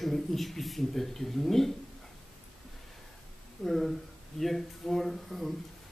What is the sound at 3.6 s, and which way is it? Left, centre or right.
Speech, centre.